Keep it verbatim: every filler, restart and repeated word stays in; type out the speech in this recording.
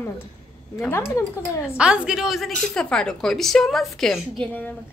Neden bana bu kadar az? Az geliyor, o yüzden iki seferde koy. Bir şey olmaz ki. Şu gelene bak.